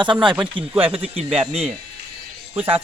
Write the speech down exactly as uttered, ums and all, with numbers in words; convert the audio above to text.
ซ้ำหน่อยเพิ่นกินกล้วยเพิ่นจะกินแบบนี้ ผู้สาว